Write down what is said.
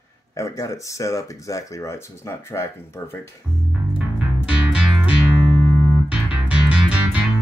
Haven't got it set up exactly right, so it's not tracking perfect.